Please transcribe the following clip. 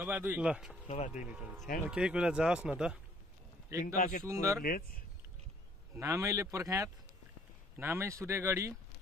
2.25। ल। 2.25 लिटर। ल, केही कुरा जाओस् न त। एकदम सुन्दर, नामैले प्रख्यात, नामै सूर्यगढी।